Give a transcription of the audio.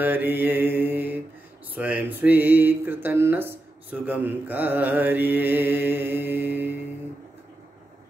स्वयं स्वीकृतन्नः सुगम कारयेत्।